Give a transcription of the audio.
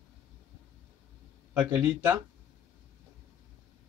Baquelita.